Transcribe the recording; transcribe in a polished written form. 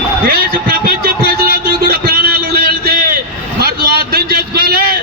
దేశ ప్రపంచ ప్రజలందరూ కూడా ప్రాణాలు ఉన్నాయనేది మనం అర్థం చేసుకోవాలి.